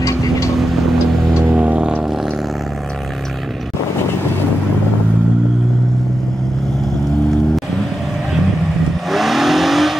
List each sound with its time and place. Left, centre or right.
0.0 s vehicle: left
1.3 s vehicle: centre
9.1 s vehicle: centre